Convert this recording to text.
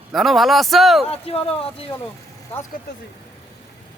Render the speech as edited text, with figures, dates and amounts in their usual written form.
ধনো, ভালো আছো? আছি ভালো, আছি ভালো, কাজ করতেছি।